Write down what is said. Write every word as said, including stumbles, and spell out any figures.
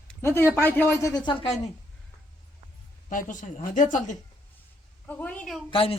नाही तर हे पाय ठेवायचं ते, चल काय नाही. पाय पुसायचं. हा दे, चाल दे. का गोणी देऊ? काय नाही.